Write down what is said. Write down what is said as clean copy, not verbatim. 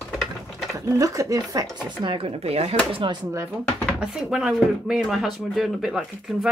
But look at the effect it's now going to be. I hope it's nice and level. I think when me and my husband were doing a bit like a conveyor.